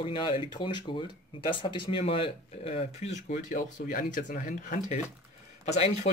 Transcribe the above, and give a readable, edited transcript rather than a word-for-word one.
Original elektronisch geholt. Und das hatte ich mir mal physisch geholt, hier auch so wie Anni jetzt in der Hand hält. Was eigentlich voll